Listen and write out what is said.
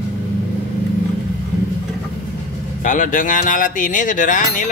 Kalau dengan alat ini saudara, ini.